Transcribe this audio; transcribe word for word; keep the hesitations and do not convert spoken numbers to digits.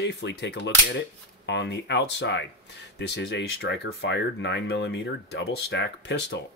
Safely take a look at it on the outside. This is a striker fired nine millimeter double stack pistol.